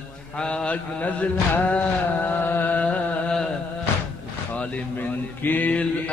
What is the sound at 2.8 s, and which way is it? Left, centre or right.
Music, left.